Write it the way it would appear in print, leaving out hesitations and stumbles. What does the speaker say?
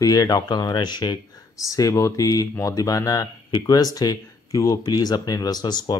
तो ये डॉक्टर नौहेरा शेख से बहुत ही मुअद्दबाना रिक्वेस्ट है कि वो प्लीज़ अपने इन्वेस्टर्स को।